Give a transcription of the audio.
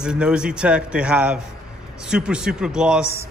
Inozetek, they have super, super gloss.